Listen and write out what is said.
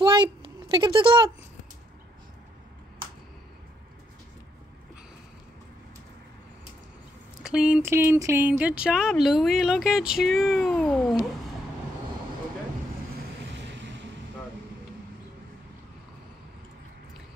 Wipe. Pick up the cloth. Clean, clean, clean. Good job, Louie. Look at you. Okay. All right.